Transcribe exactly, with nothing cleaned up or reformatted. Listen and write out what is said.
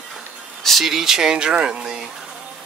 C D changer and the